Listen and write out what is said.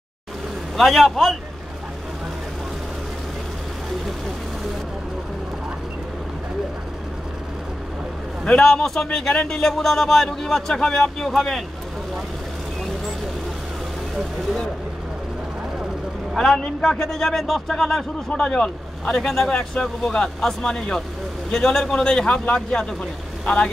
রাজা ফল। ভেড়া মৌসুমি গ্যারেন্টি লেবু দাদা ভাই, রুগী বাচ্চা খাবে, আপনিও খাবেন। আর নিমকা খেতে যাবেন 10 টাকা লাগে শুধু সোটা জল। আর এখানে দেখো 101 উপকার আসমানি জল, যে জলের কোনো হাত লাগছে এতক্ষণে, তার আগে।